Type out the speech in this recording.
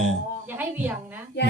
อย่าให้เหวี่ยงนะ อย่า